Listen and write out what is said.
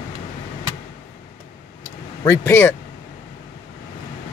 Repent.